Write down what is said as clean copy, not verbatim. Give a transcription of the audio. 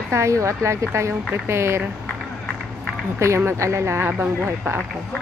Tayo at lagi tayong prepare. Huwag kayong mag-alala habang buhay pa ako.